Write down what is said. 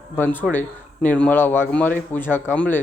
Bansode, Nirmala Waghmare, Pooja Kamble.